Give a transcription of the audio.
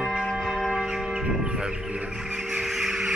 We have here.